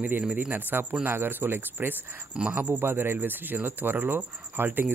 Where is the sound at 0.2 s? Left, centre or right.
Right.